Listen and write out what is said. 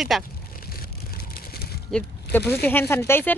¿Te pusiste hand sanitizer?